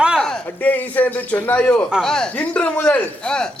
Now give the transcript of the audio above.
அடே ஈசா என்று சொன்னாயோ, இன்று முதல்.